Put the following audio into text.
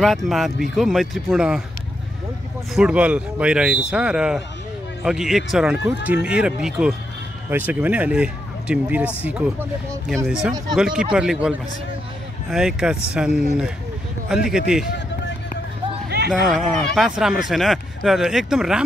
प्रभात माधवीको मैत्रीपूर्ण फुटबल भइरहेको छ र अघि एक चरणको टिम ए र बीको भइसक्यो भने अहिले टिम बी र सीको गेम हुँदैछ। गोलकिपरले बल आएका छन्, अलिकति पास राम्रो छैन र एकदम राम्रो।